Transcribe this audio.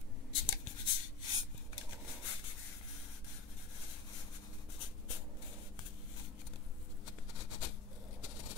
(no speech)